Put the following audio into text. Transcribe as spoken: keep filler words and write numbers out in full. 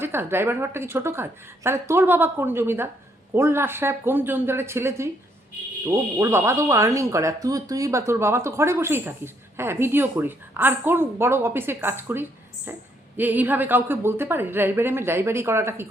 কাজ? ড্রাইভার হওয়াটা কি ছোটো কাজ? তাহলে তোর বাবা কোন জমিদার, কোন লাট সাহেব, কোন জমিদারের ছেলে তুই? তো ওর বাবা তো আর্নিং করে, আর তুই তুই বা তোর বাবা তো ঘরে বসেই থাকিস, হ্যাঁ, ভিডিও করিস, আর কোন বড় অফিসে কাজ করিস, হ্যাঁ, যে এইভাবে কাউকে বলতে পারে ড্রাইভারে আমি ড্রাইভারি করাটা কি?